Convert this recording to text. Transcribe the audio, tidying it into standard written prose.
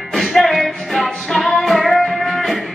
Stage got smaller.